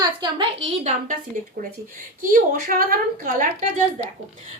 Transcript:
আজকে আমরা এই দামটা সিলেক্ট করেছি। কি অসাধারণ কালারটা জাস্ট দেখো।